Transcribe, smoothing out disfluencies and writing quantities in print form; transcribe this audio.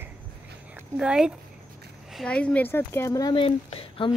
Guys मेरे साथ cameraman हम।